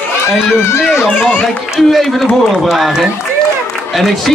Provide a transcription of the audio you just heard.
En juf Mirjam, mag ik u even naar voren vragen? En ik zie.